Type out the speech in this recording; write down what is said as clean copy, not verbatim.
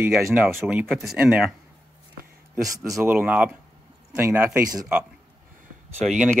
You guys know. So when you put this in there, this is a little knob thing that faces up. So you're going to get